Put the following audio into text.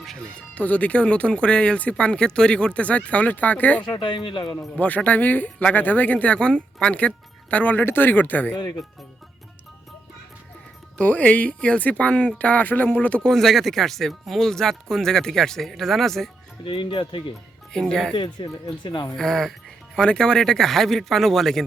তো যদি কেউ নতুন করে এলসি পান ক্ষেত তৈরি করতে চায় তাহলে তাকে বর্ষা টাইমই লাগানো। বর্ষা টাইমই লাগাতে হবে, কিন্তু এখন পান ক্ষেত তার অলরেডি তৈরি করতে হবে। তৈরি করতে হবে। তো এই এলসি পানটা আসলে মূলত কোন জায়গা থেকে আসছে, মূল জাত কোন জায়গা থেকে আসছে এটা জানা আছে? এটা ইন্ডিয়া থেকে। ইন্ডিয়া। এলসি নাম। হ্যাঁ, অনেকে আবার এটাকে হাইব্রিড পানও বলে কিন্তু।